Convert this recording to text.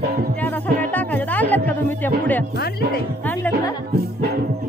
त्या आता सगळ्या टाकायच्यात. आणल्यात का तुम्ही त्या पुड्या? आणल्यात ना?